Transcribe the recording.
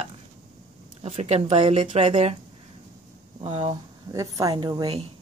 African violet right there. Wow, they find a way.